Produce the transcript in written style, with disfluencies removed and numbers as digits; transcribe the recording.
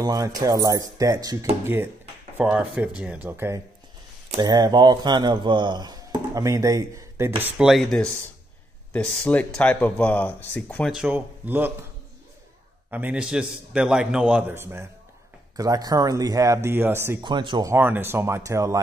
Line tail lights that you can get for our 5th gens, okay? They have all kind of, I mean, they display this slick type of sequential look. I mean, it's just, they're like no others, man. Because I currently have the sequential harness on my tail light.